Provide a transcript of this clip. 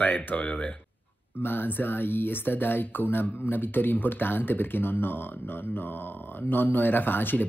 Voglio dire. Ma sai, è stata, ecco, una vittoria importante perché non era facile.